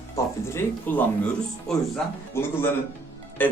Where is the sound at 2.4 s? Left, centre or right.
Centre.